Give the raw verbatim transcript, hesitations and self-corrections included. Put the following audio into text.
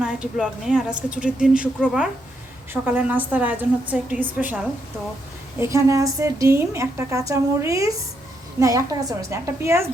একটি ব্লগ নিয়ে। আর আজকে ছুটির দিন শুক্রবার, সকালে নাস্তার আয়োজন হচ্ছে একটু স্পেশাল। তো এখানে আছে ডিম, একটা কাঁচামরিচ, না একটা কাঁচামরিচ না, একটা পেঁয়াজ।